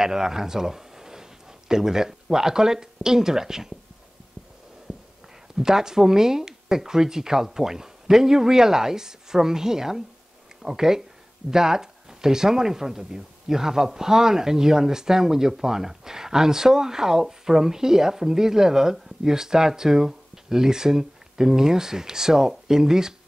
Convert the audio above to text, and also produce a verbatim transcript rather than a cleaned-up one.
Better than Han Solo. Deal with it. Well, I call it interaction. That's for me a critical point. Then you realize from here, okay, that there is someone in front of you. You have a partner and you understand with your partner. And somehow from here, from this level, you start to listen the music. So in this